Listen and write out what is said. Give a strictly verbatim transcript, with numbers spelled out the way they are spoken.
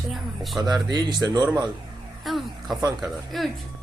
O kadar değil işte, normal. Tamam. Kafan kadar. Üç.